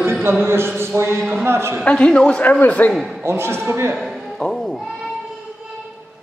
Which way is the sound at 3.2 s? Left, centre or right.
Right.